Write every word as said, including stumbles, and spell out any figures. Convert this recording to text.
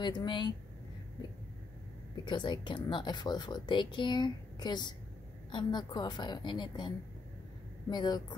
With me because I cannot afford for daycare because I'm not qualified or anything. Middle.